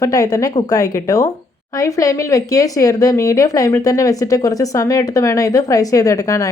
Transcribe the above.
പെർഫെക്റ്റായി തന്നെ കുക്കായി കിട്ടും. ഹൈ ഫ്ലെയിമിൽ വെക്കുകയേ ചെയ്യരുത്. മീഡിയം ഫ്ലെയിമിൽ തന്നെ വെച്ചിട്ട് കുറച്ച് സമയം എടുത്ത് വേണം ഇത് ഫ്രൈ ചെയ്തെടുക്കാനായിട്ട്.